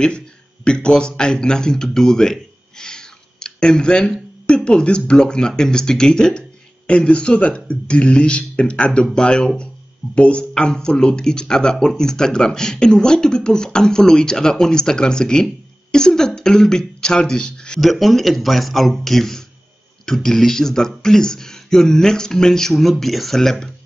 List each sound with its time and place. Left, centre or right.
0.7 s a man's voice: centre
17.7 s speech: centre